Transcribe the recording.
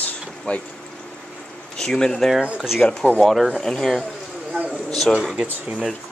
Like humid in there because you got to pour water in here so it gets humid.